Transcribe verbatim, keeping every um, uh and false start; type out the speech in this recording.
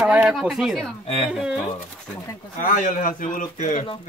Vaya cocida. Eso es todo. Sí. Ah, yo les aseguro que.